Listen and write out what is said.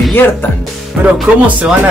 Diviertan. Pero ¿cómo se van a